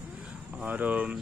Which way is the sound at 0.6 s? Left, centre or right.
Right.